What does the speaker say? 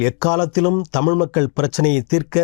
எக்காலத்திலும் தமிழ் மக்கள் பிரச்சனையை தீர்க்க